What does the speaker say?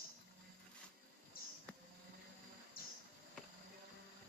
(no speech)